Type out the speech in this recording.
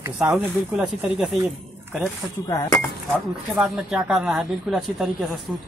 तो साहुल में बिल्कुल अच्छी तरीके से ये करेक्ट हो चुका है। और उसके बाद में क्या करना है, बिल्कुल अच्छी तरीके से सूत।